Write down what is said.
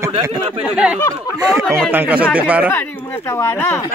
Pamutang ka sa tipara. Mga tawana.